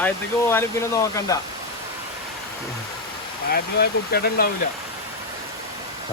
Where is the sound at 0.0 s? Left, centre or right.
Centre.